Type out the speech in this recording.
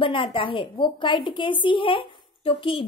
बनाता है। वो काइट कैसी है? तो कि।